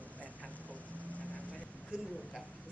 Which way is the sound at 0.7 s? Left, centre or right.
Left.